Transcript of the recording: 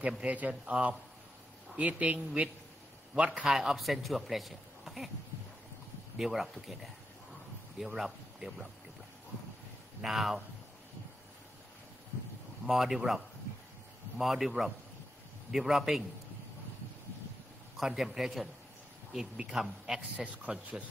Contemplation of eating with what kind of sensual pleasure. Okay. Develop together. Develop, develop, develop. Now, more develop, more develop, developing contemplation, it become access consciousness.